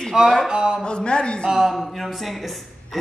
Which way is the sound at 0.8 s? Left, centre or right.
Left.